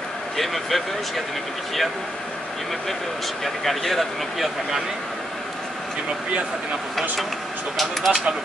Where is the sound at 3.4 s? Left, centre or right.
Centre.